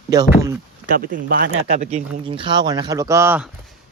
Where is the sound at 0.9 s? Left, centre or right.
Right; by 3.5 s centre.